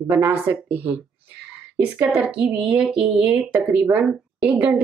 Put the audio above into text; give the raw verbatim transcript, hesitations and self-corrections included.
बना सकते हैं। इसका तरकीब ये है कि ये तकरीबन एक घंटे।